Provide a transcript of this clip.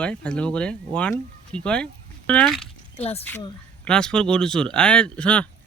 কয় ফাজলামো করে ওয়ান কি কয়? Class 4। Class 4 গরু চোর। আয় শোনা।